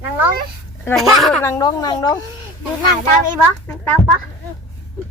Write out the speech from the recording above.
นั่งลง นั่งลงลูกนั่งลงนั่งลง อยู่นั่งเตาอีบ่นั่งเตาปะ